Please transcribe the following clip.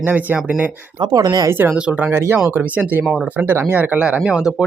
என்ன விஷயம் அப்படின்னு. அப்போ உடனே ஐஸ்வர்யா வந்து சொல்கிறாங்க, ரியா உனக்கு ஒரு விஷயம் தெரியுமா, உன்னோட ஃப்ரெண்டு ரம்யா இருக்கல, ரம்யா வந்து.